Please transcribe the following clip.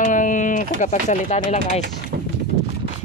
Ang tagapagsalita nila guys.